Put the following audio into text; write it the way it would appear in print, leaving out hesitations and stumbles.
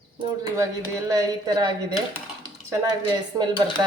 ನೋಡ್ರಿ, ಇವಾಗ ಇದೆಲ್ಲ ಈ ಥರ ಆಗಿದೆ. ಚೆನ್ನಾಗಿ ಸ್ಮೆಲ್ ಬರ್ತಾ.